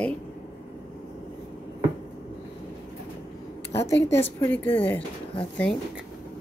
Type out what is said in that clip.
I think that's pretty good, I think.